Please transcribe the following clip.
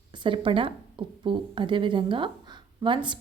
సరిపడా ఉప్పు, అదేవిధంగా 1.